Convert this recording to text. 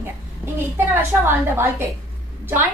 நீங்க இத்தனை வருஷம் வாழ்ந்த வாழ்க்கை ஜாயின்.